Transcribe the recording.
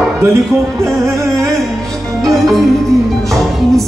Daliko.